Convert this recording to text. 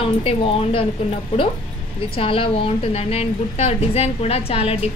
ఉంటే బాగుండు అనుకున్నప్పుడు ఇది చాలా బాగుంటుందండి. అండ్ బుట్ట డిజైన్ కూడా చాలా.